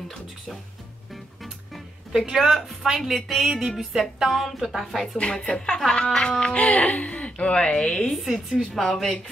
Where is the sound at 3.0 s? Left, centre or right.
Centre.